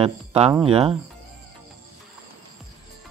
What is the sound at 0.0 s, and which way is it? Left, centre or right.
Speech, centre.